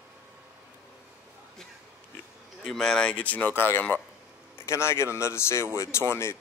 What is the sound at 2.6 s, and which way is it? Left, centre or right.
Speech, centre.